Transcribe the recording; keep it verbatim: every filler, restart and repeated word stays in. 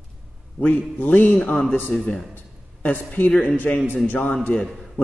We lean on this event, as Peter and James and John did.